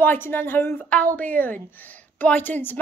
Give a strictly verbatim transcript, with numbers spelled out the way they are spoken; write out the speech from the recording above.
Brighton and Hove Albion. Brighton's.